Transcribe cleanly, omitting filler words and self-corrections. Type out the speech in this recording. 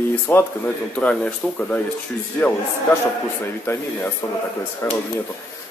И сладко, но это натуральная штука, да, я чуть-чуть сделал, каша вкусная, витамины, особо такой сахарозы нету.